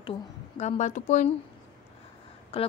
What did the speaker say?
Tu. Gambar tu pun kalau